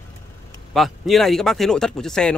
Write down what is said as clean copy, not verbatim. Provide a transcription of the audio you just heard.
Vâng, như này thì các bác thấy nội thất của chiếc xe nó.